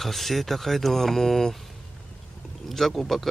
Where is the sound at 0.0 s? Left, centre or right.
Centre.